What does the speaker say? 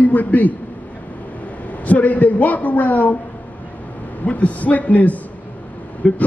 With B. So they walk around with the slickness, the